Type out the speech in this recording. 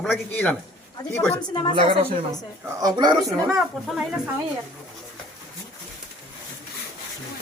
আপোনালোকে কি জানে? কি কৈছে? আজি প্ৰথম চিনেমা চাইছে বুলি কৈছে। অ, গোলাঘাটৰ চিনেমা। চিনেমা প্ৰথম আহিলে চাওঁৱেই ইয়াত।